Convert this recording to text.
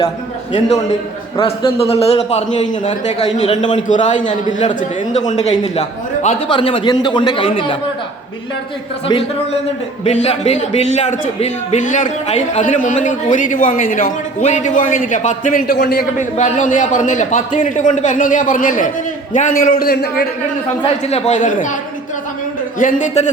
എന്തുകൊണ്ട് പ്രശ്നം എന്തെന്നുള്ളത് ഇവിടെ പറഞ്ഞു കഴിഞ്ഞു, നേരത്തെ കഴിഞ്ഞു. 2 മണിക്കൂറായി ഞാൻ ബില്ലടച്ചിട്ട് എന്തുകൊണ്ട് കഴിയുന്നില്ല? അത് പറഞ്ഞാൽ മതി, എന്തുകൊണ്ട് കഴിയുന്നില്ല? ബില്ലടച്ച് അതിന് മുമ്പ് നിങ്ങൾക്ക് ഊരിയിട്ട് പോകാൻ കഴിഞ്ഞില്ലോ? ഊരിയിട്ട് പോകാൻ കഴിഞ്ഞില്ല. 10 മിനിറ്റ് കൊണ്ട് ഞങ്ങൾക്ക് വരണമെന്ന് ഞാൻ പറഞ്ഞല്ലേ? 10 മിനിറ്റ് കൊണ്ട് വരണമെന്ന് ഞാൻ പറഞ്ഞല്ലേ? ഞാൻ നിങ്ങളോട് ഇവിടുന്ന് സംസാരിച്ചില്ലേ പോയതായിരുന്നു? എന്തിത്ര?